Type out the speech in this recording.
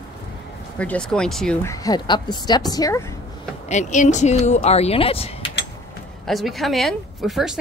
We're just going to head up the steps here and into our unit. As we come in, the first